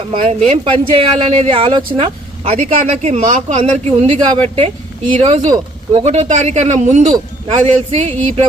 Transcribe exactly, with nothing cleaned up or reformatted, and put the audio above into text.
మేం పనిచేయాలనేది ఆలోచన అధికారులకి మాకు అందరికీ ఉంది. కాబట్టి ఈరోజు ఒకటో తారీఖు కన్నా ముందు నాకు తెలిసి ఈ.